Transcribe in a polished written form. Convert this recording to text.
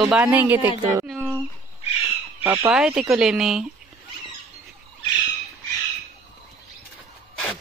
बांधेंगे तेको। पापा आए तेको लेने।